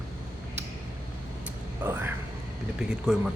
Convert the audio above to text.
Pinipikit ko yung mata.